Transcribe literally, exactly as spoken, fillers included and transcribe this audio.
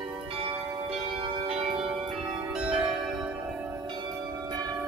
(no speech)